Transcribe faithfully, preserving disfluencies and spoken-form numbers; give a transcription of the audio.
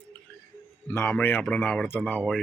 નામે આપણને આવડતા ના હોય.